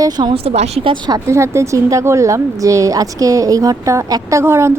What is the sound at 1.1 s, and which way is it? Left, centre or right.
A woman's voice, right.